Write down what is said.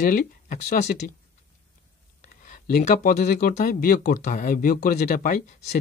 180টি। Link up পদ্ধতি করতে হয়, বিয়োগ করতে হয়, আর বিয়োগ করে যেটা পাই।